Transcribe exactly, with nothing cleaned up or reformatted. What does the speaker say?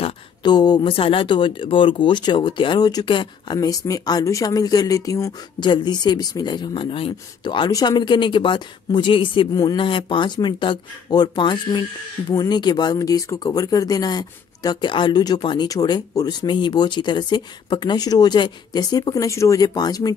था। तो मसाला तो और गोश्त जो वो तैयार हो चुका है। अब मैं इसमें आलू शामिल कर लेती हूँ जल्दी से। बिस्मिल्लाहिर्रहमानिर्रहीम। तो आलू शामिल करने के बाद मुझे इसे भूनना है पाँच मिनट तक, और पाँच मिनट भूनने के बाद मुझे इसको कवर कर देना है ताकि आलू जो पानी छोड़े और उसमें ही वो अच्छी तरह से पकना शुरू हो जाए। जैसे ही पकना शुरू हो जाए पाँच मिनट।